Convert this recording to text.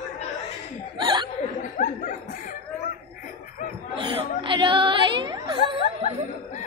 Aduh.